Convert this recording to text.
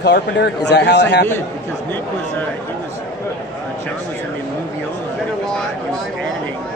Carpenter? Is that how it happened? Did, because Nick was, John was in the Moviola at the time. He was editing.